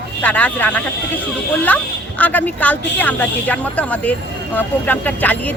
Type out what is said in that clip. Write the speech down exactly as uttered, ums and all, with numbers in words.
তারা আজ রানাঘাট থেকে শুরু করলাম, আগামী কাল থেকে আমরা যে যার মতো আমাদের প্রোগ্রামটা চালিয়ে।